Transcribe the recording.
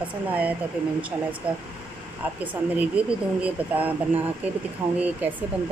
पसंद आया है तो फिर मैं इंशाल्लाह इसका आपके सामने रिव्यू भी दूँगी, बना के भी दिखाऊँगी कैसे बनता।